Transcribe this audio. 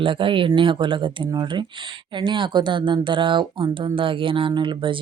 ಎಣ್ಣೆ ಹಾಕೊಳಕತ್ತೀನಿ ನೋಡಿರಿ. ಎಣ್ಣೆ ಹಾಕೋದಾದ ನಂತರ ಒಂದೊಂದಾಗಿ ನಾನು ಇಲ್ಲಿ ಬಜ್ಜಿ.